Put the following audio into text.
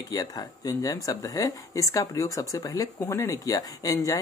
किया था। जो एंजाइम शब्द है इसका प्रयोग सबसे पहले कुहने ने किया। एंजाइम।